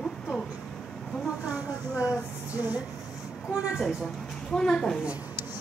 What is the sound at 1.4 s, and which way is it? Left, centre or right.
Speech, right.